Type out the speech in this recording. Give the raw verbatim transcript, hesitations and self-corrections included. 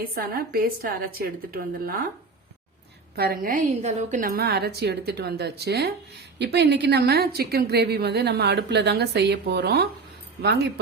நைஸான பேஸ்ட்டை அரைச்சி எடுத்துட்டு வந்துடலாம். பாருங்க, இந்த அளவுக்கு நம்ம அரைச்சி எடுத்துட்டு வந்தாச்சு. இப்போ இன்னைக்கு நம்ம சிக்கன் கிரேவி வந்து நம்ம அடுப்புல தாங்க செய்ய போறோம். வாங்க இப்போ.